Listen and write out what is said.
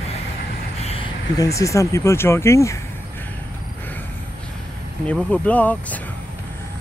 You can see some people jogging. Neighborhood blocks.